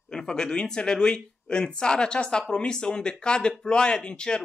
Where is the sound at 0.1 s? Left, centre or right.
Centre.